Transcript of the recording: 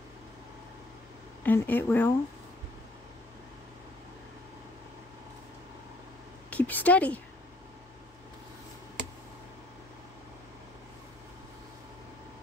And it will keep you steady.